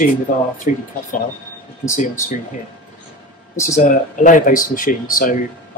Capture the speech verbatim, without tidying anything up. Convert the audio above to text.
With our three D C A D file you can see on screen here. This is a, a layer-based machine, so